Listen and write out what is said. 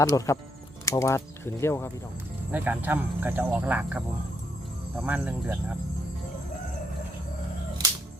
ตัดรถครับเพราะว่าขึ้นเร็วครับพี่น้องในการช่ำก็จะออกหลากครับผม ประมาณ1 เดือนครับ